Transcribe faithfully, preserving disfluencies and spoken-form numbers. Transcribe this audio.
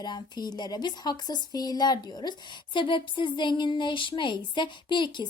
Fiillere biz haksız fiiller diyoruz. Sebepsiz zenginleşme ise bir kişi.